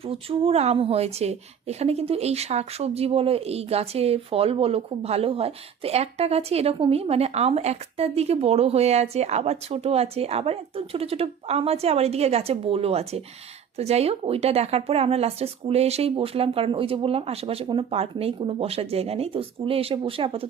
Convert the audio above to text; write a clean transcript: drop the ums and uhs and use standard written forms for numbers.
প্রচুর আম হয়েছে। এখানে কিন্তু এই শাক সবজি বলো, এই গাছে ফল বলো, খুব ভালো হয়। তো একটা গাছে এরকমই মানে আম একটার দিকে বড় হয়ে আছে, আবার ছোট আছে, আবার একদম ছোট ছোট আম আছে, আবার এদিকে গাছে বোলও আছে। তো যাই হোক, ওইটা দেখার পরে আমরা লাস্টে স্কুলে এসেই বসলাম, কারণ ওই যে বললাম আশেপাশে কোনো পার্ক নেই, কোনো বসার জায়গা নেই। তো স্কুলে এসে বসে আপাতত।